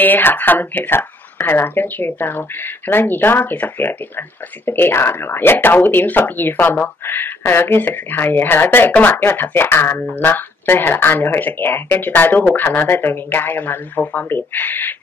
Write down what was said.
嚇親，其實係啦，跟住就係啦。而家其實幾多點咧？食都幾晏噶啦，而家9點12分咯，係啦，跟住食食下嘢，係啦，即係今日因為頭先晏啦，即係係啦，晏咗去食嘢，跟住但係都好近啦，即係對面街咁樣，好方便。